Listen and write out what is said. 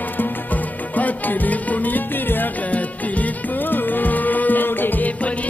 التليفون يتراغ التليفون. التليفون.